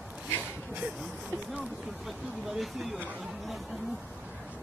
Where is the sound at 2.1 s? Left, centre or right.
Centre.